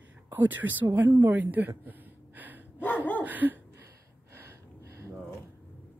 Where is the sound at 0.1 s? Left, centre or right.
Right.